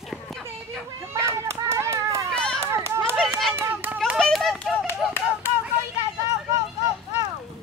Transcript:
Baby, come on, Amaya. Go, go, go, go, go, go, go, go, go, go, go, you gotta go, go, go, go.